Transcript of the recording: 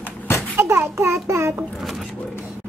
This way.